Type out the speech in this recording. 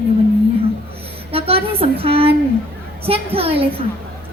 ในวันนี้นะคะ แล้วก็ที่สำคัญเช่นเคยเลยค่ะ